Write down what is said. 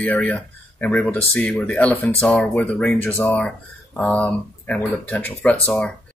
The area, and we're able to see where the elephants are, where the rangers are, and where the potential threats are.